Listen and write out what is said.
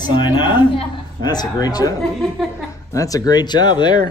Sign, huh? Yeah. That's a great job. That's a great job there.